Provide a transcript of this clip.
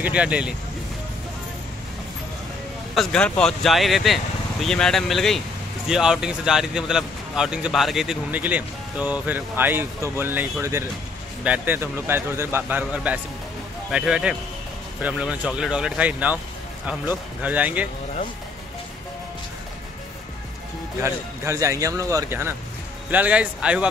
Ticket ले ली, बस घर पहुंच जा ही रहते हैं तो ये मैडम मिल गई। ये आउटिंग से जा रही थी, मतलब आउटिंग से बाहर गई थी घूमने के लिए, तो फिर आई तो बोलने लगी थोड़ी देर बैठते हैं, तो हम लोग पहले थोड़ी देर बाहर बाहर ऐसे बैठे बैठे, फिर हम लोगों ने चॉकलेट वॉकलेट खाई। नाउ अब हम लोग घर जाएंगे और हम घर जाएंगे हम लोग, और क्या है ना। फिलहाल guys I hope.